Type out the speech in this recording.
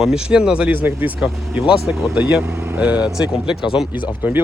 Мішлен на залізних дисках, і власник віддає цей комплект разом із автомобілем.